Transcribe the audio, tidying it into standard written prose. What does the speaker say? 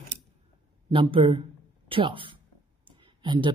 Number 12. And